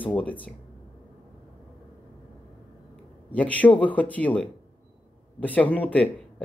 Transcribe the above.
Зводиться. Якщо ви хотіли досягнути